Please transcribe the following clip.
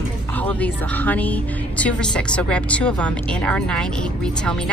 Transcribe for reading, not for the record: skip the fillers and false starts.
All of these, the honey, 2 for $6. So grab two of them in our 9/8 RetailMeNot.